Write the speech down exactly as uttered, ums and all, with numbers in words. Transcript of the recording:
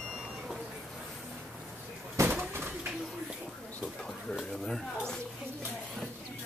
So play area there.